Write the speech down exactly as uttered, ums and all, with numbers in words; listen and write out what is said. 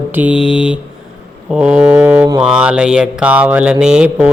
போற்றி. ஓம் ஆலய காவலனே.